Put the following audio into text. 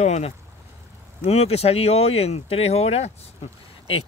Lo único que salí hoy en 3 horas es.